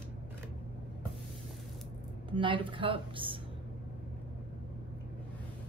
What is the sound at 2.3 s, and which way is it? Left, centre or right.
A woman's voice, centre.